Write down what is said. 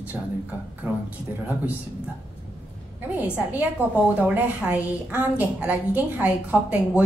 있지 않을까 그런 기대를 하고 있습니다. 咁其實呢一個報道咧係啱嘅，係啦，已經係確定會。